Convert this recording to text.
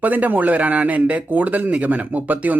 30-ന്റെ മുകളിൽ വരാനാണ് എന്റെ കൂടുതൽ നിഗമനം. 31.